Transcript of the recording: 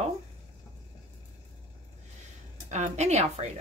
Any Alfredo.